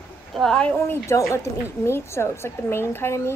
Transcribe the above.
I only don't let them eat meat, so it's like the main kind of meat.